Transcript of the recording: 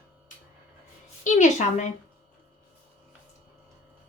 I mieszamy.